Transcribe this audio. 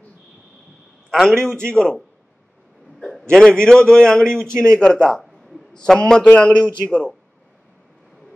આંગળી ઊંચી કરો. જેને વિરોધ હોય આંગળી ઊંચી નહીં કરતા, સંમત હોય આંગળી ઊંચી કરો.